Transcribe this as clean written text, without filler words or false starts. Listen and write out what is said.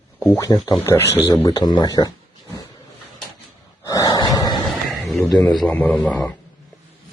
Кухня, там теж все забито нахер. Людини зламана нога.